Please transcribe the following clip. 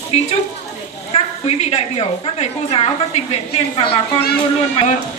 Kính chúc các quý vị đại biểu, các thầy cô giáo, các tình nguyện viên và bà con luôn luôn mạnh hơn.